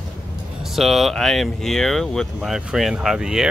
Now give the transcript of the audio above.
So I am here with my friend Javier.